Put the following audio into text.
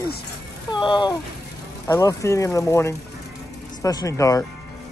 Oh, I love feeding them in the morning, especially Dart.